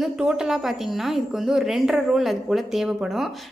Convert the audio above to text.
டோட்டலாக பார்த்தீங்கன்னா இதுக்கு வந்து ஒரு 2.5 ரோல் அது போல் தேவைப்படும்.